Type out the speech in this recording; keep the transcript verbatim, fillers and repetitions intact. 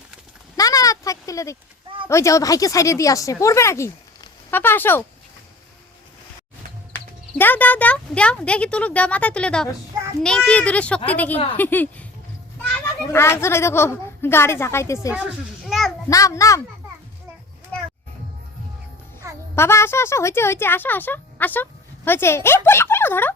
না না না, থাক, তুলে দেখ। ওই যে ওই ভাইকে সাইডে দিয়ে আসছে, পড়বে নাকি? পাপা আসো, দাও দাও দাও দাও, দেখি তুলুক, দাও মাথায় তুলে দাও। নেই কি দূরের শক্তি দেখি। আর একজন ওই দেখো গাড়ি ঝাঁকাইতেছে। নাম নাম বাবা, আসো আসো, হয়েছে হয়েছে, আসো আসো আসো, হয়েছে। এই পড়লো পড়লো, ধরো।